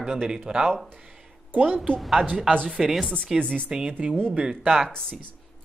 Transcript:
Eleitoral. Quanto às diferenças que existem entre Uber, táxis.